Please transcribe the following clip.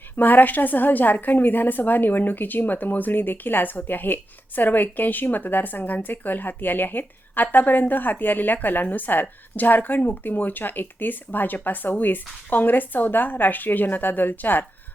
महाराष्ट्रासह झारखंड विधानसभा निवडणुकीची मतमोजणी देखील आज होते आहे. सर्व 81 मतदारसंघांचे कल हाती आले आहेत. आतापर्यंत हाती आलेल्या कलांनुसार झारखंड मुक्ती मोर्चा 31, भाजपा 26, काँग्रेस 14, राष्ट्रीय जनता दल 4.